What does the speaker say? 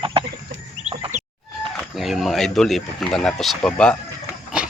At ngayon mga idol, pupunta na ako sa baba.